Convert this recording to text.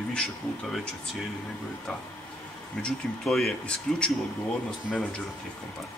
Više puta većoj cijeni nego je ta. Međutim, to je isključivo odgovornost menadžera tih kompanija.